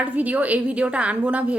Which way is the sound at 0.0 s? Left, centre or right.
Right.